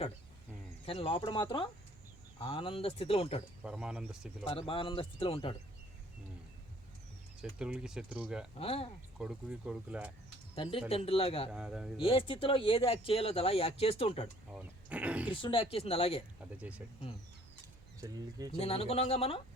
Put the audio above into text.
కానీ లోపల మాత్రం ఆనంద స్థితిలో ఉంటాడు. పరమానంద స్థితిలో. పరమానంద స్థితిలో ఉంటాడు. శత్రువులకి శత్రువుగా, కొడుకుకి కొడుకులా, తండ్రికి తండ్రిలాగా, ఏ స్థితిలో ఏది యాక్ట్ చేయాలో అది అలా యాక్ట్ చేస్తూ ఉంటాడు. అవును. కృష్ణుడు యాక్ట్ చేసింది అలాగే. అదే చేశాడు. చెల్లికి నేను అనుకున్నాంగా మనం.